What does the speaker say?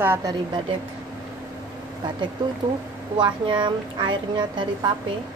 Dari badek. Badek tuh itu kuahnya, airnya dari tape.